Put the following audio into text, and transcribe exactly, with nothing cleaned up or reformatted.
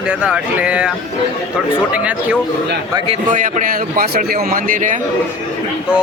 દેતા, એટલે થોડુંક શૂટિંગ નથી થયું. બાકી તોય આપણે પાછળથી એવું મંદિર છે તો.